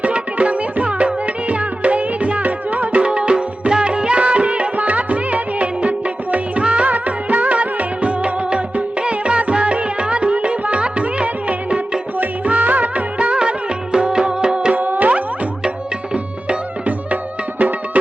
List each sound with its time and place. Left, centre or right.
0.0 s music: right
3.0 s music: centre
6.3 s music of bollywood: right
14.8 s music: right